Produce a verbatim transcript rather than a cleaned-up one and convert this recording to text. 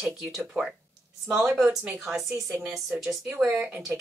Take you to port. Smaller boats may cause seasickness, so just be aware and take